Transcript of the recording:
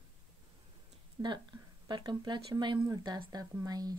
Dar parcă îmi place mai mult asta cu mai.